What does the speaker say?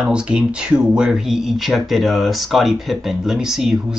Finals Game 2, where he ejected Scottie Pippen. Let me see who's